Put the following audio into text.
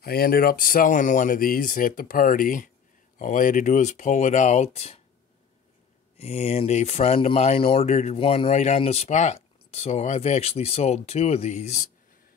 I ended up selling one of these at the party. All I had to do is pull it out, and a friend of mine ordered one right on the spot. So I've actually sold two of these.